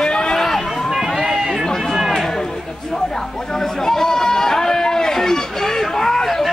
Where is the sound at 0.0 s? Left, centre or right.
Centre.